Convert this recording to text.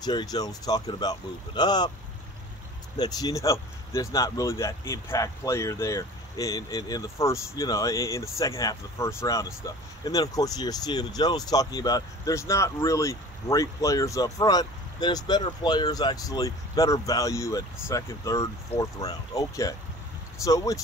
Jerry Jones talking about moving up, that, you know, there's not really that impact player there in the first, you know, in the second half of the first round and stuff. And then, of course, you hear Stephen Jones talking about there's not really great players up front. There's better players, actually, better value at the second, third, and fourth round. Okay. So which